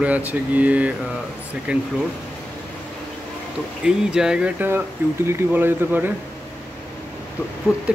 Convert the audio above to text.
আছে গিয়ে second floor. তো এই জায়গাটা ইউটিলিটি বলা যেতে পারে। তো প্রত্যেক।